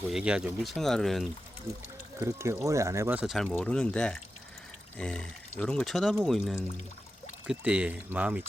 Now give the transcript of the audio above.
얘기하죠. 물생활은 그렇게 오래 안 해봐서 잘 모르는데, 예, 이런 걸 쳐다보고 있는 그때의 마음이.